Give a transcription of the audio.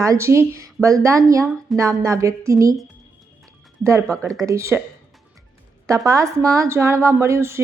લાલજી બલદાનિયા નામના વ્યક્તિની ધરપકડ કરી છે. તપાસમાં જાણવા મળ્યું છે.